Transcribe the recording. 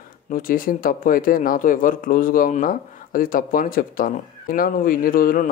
నువ్వు చేసిన తప్పు అయితే నాతో ఎవరు క్లోజ్గా ఉన్నా అది తప్పు అని చెప్తాను. అయినా నువ్వు ఇన్ని రోజులు.